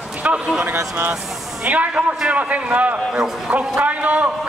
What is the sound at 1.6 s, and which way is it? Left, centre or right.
A man's voice, right.